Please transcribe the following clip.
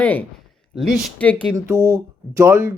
লিস্টে কিন্তু জল।